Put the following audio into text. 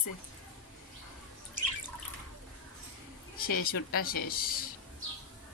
শেষ, ওটা শেষ।